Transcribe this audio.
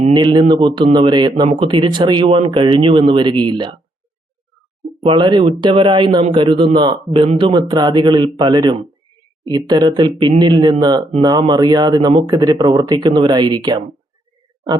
പിന്നിൽ നിന്ന് കുത്തുന്നവരെ നമുക്ക് തിരിച്ചറിയുവാൻ കഴിഞ്ഞുവെന്ന് വരികയില്ല. വളരെ ഉറ്റവരായി നാം കരുതുന്ന ബന്ധുമിത്രാദികളിൽ പലരും ഇത്തരത്തിൽ പിന്നിൽ നിന്ന് നാം അറിയാതെ നമുക്കെതിരെ പ്രവർത്തിക്കുന്നവരായിരിക്കാം.